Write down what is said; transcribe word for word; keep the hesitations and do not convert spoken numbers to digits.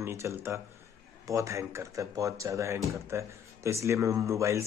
नहीं चलता, बहुत हैंग करता है, बहुत ज़्यादा हैंग करता है। तो इसलिए मैं मोबाइल।